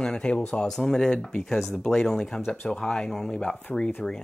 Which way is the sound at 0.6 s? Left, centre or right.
Centre.